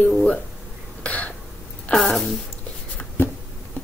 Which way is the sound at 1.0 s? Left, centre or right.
Left.